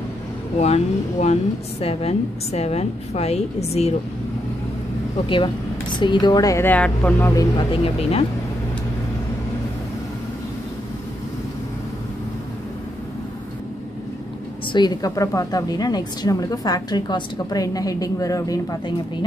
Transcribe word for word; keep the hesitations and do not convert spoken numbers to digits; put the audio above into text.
One one seven seven five zero. ஓகேவா? So இதோட எதை ஆட் பண்ணோம் அப்படின்னு பார்த்தீங்க அப்படின்னா, ஸோ இதுக்கப்புறம் பார்த்தோம் அப்படின்னா நெக்ஸ்ட் நம்மளுக்கு ஃபேக்ட்ரி காஸ்ட்டுக்கு அப்புறம் என்ன ஹெட்டிங் வரும் அப்படின்னு பார்த்தீங்க அப்படின்னா.